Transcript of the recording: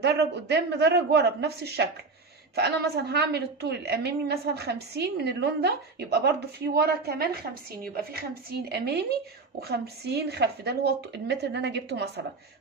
مدرج قدام مدرج ورا بنفس الشكل. فأنا مثلا هعمل الطول الامامي مثلا 50 من اللون ده، يبقى برضو في ورا كمان 50، يبقى في 50 امامي و50 خلفي، ده اللي هو المتر اللي أنا جبته مثلا.